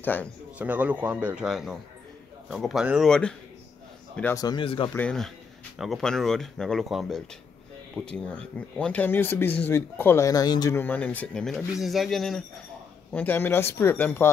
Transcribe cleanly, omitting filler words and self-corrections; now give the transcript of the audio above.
Time. So I go look one belt right now. I go up on the road. I have some music I playing. I go up on the road. I go look one belt. Put in. One time I used to business with color in an engine room and them sitting there. I no business again, you know. One time I just spray up them parts.